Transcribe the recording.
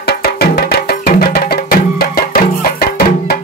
(no speech)